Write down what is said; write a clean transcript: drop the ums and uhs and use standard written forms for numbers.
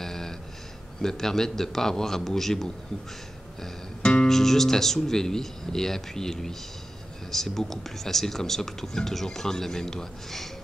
me permettre de ne pas avoir à bouger beaucoup. J'ai juste à soulever lui et à appuyer lui. C'est beaucoup plus facile comme ça plutôt que de toujours prendre le même doigt.